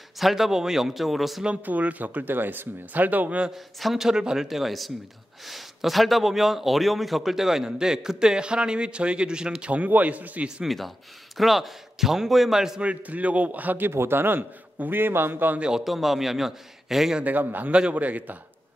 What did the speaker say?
살다 보면 영적으로 슬럼프를 겪을 때가 있습니다. 살다 보면 상처를 받을 때가 있습니다. 살다 보면 어려움을 겪을 때가 있는데 그때 하나님이 저에게 주시는 경고가 있을 수 있습니다. 그러나 경고의 말씀을 들려고 하기보다는 우리의 마음 가운데 어떤 마음이냐면 에이, 그냥 내가 망가져 버려야겠다.